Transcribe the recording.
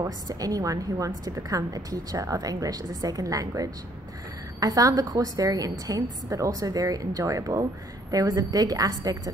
To anyone who wants to become a teacher of English as a second language. I found the course very intense, but also very enjoyable. There was a big aspect of